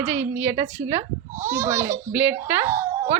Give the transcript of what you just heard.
যে ইয়েটা ছিল, কি বলে, ব্লেডটা। ও।